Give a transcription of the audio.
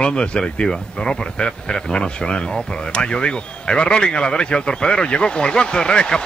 Hablando de selectiva. No, pero espérate, espérate. No nacional. No, pero además yo digo, ahí va Rolling a la derecha del torpedero, llegó con el guante de revés.